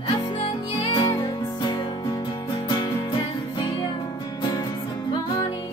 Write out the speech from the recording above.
Öffnen jede Tür, denn wir sind Bonnie.